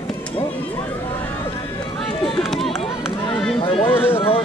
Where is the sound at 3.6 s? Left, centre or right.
Left.